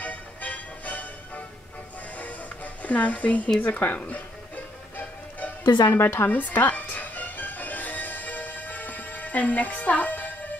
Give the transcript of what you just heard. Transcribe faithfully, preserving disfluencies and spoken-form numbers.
And obviously he's a clown. Designed by Tommy Scott. And next up,